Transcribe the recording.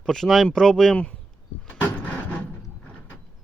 Починаємо, пробуємо.